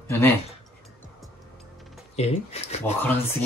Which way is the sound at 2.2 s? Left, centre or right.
Centre.